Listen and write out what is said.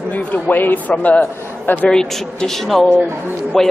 Moved away from a very traditional way.